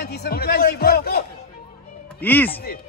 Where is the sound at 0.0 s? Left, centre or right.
Left.